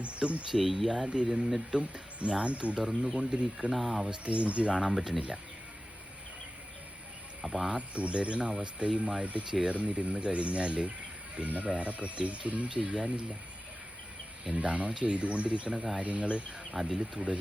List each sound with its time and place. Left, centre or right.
0.0 s speech: right
0.5 s speech: centre
1.0 s speech: right
3.7 s speech: centre
4.1 s speech: right
4.9 s speech: centre
7.4 s speech: centre
7.7 s speech: right
12.6 s speech: right
14.5 s speech: right
16.7 s speech: centre